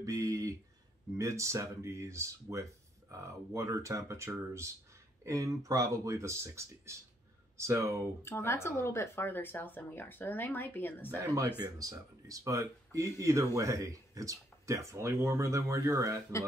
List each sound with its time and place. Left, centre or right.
0.0 s a sound: right
1.1 s speech: right
8.2 s speech: left
11.6 s speech: right